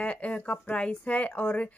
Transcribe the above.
का प्राइस है। और।